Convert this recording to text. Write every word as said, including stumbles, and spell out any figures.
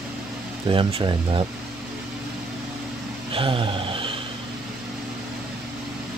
So yeah, I'm sharing that.